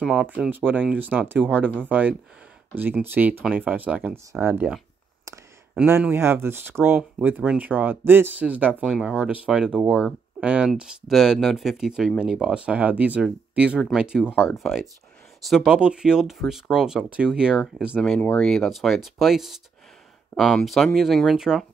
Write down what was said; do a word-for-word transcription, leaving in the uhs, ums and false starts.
Some options, winning, just not too hard of a fight. As you can see, twenty-five seconds, and yeah. And then we have the Scroll with Rintrah. This is definitely my hardest fight of the war, and the Node fifty-three mini boss I had. These are these were my two hard fights. So Bubble Shield for Scrolls L two here is the main worry. That's why it's placed. Um, so I'm using Rintrah.